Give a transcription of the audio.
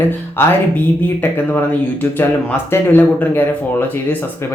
ആ ഒരു BB tech എന്ന് പറയുന്ന യൂട്യൂബ് ചാനൽ മസ്റ്റായിട്ട് എല്ലാ കൂട്ടരും കയറി ഫോളോ ചെയ്ത് സബ്സ്ക്രൈബ്.